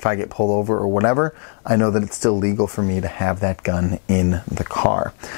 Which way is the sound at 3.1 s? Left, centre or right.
Centre.